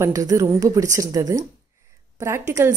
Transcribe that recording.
பண்ணுறது ரொம்ப பிடிச்சிருந்தது. ப்ராக்டிக்கல்.